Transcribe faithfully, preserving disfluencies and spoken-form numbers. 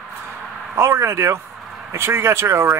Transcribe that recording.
All we're gonna do, make sure you got your O-ring.